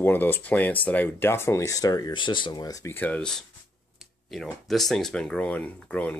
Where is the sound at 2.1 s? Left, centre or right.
Left.